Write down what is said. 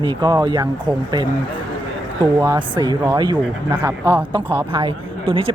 นี่ก็ยังคงเป็น ตัว 400 อยู่นะครับอ๋อต้องขออภัยตัวนี้จะ